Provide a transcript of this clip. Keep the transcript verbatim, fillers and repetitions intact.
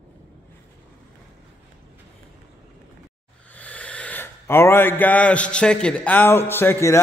All right, guys, check it out. Check it out.